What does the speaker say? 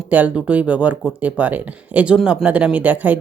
তেল দুটোই ব্যবহার করতে পারেন। এজন্য আপনাদের আমি দেখাই।